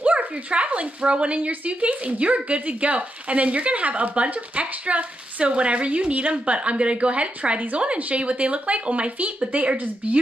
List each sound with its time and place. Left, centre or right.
0.5 s a woman's voice: right